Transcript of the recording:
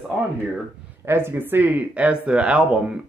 On here, as you can see, as the album